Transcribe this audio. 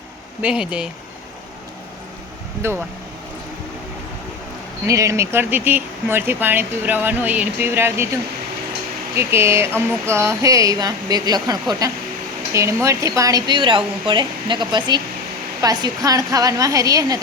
બેહી દે દોવા. નિરણમી કરી દીધી. મોરથી પાણી પીવરાવવાનું હોય એને પીવરાવી દીધું કે અમુક હે એવા બેક લખણ ખોટા, એને મોરથી પાણી પીવરાવવું પડે, નકર પછી પાછું ખાણ ખાવાનું વાહે રહીએ ને.